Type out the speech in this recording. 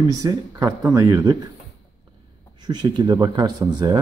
Karttan ayırdık. Şu şekilde bakarsanız eğer.